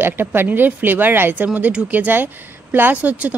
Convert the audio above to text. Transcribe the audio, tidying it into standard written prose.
একটা পনিরের ফ্লেভার রাইসের মধ্যে ঢুকে যায়, প্লাস হচ্ছে।